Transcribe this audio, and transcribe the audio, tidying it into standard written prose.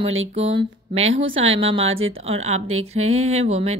वालेकुम, मैं हूं साइमा माजिद और आप देख रहे हैं वुमेन।